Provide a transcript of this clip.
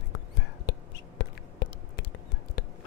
Fat. Get fat.